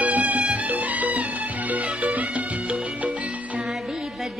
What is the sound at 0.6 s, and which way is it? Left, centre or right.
Music, right.